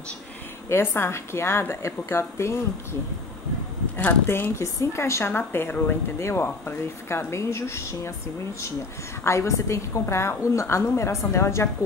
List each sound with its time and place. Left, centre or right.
0.7 s a woman's voice: left
4.3 s a woman's voice: left
9.2 s a woman's voice: left